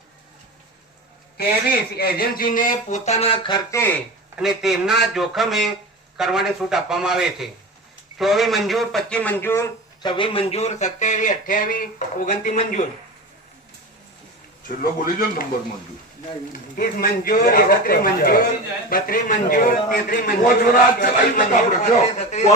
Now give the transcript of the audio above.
23 એજન્સીને પોતાના ખર્ચે અને તેમના જોખમે કરવાની છૂટ આપવામાં આવે છે. 24 મંજૂર, 25 મંજૂર, 26 મંજૂર, 27, 28, 29 મંજૂર. છેલ્લો બોલી જો ને નંબર મંજૂર. 30 મંજૂર, 31 મંજૂર, 32 મંજૂર, 33 મંજૂર. 5 વર્ષ ચલાવી આપણે. 34, 36.